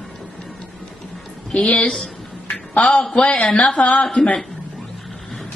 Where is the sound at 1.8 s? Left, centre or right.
Left.